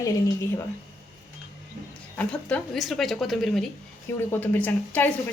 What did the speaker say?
आलेली निघली हे बघा. आणि फक्त 20 रुपयाच्या कोथिंबीरमध्ये एवढी कोथिंबीर चांगली, 40 रुपये.